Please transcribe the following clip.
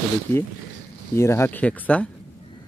तो देखिए ये रहा खेकसा।